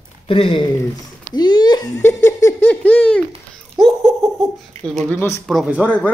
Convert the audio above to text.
Tres. Nos volvimos profesores. Bueno.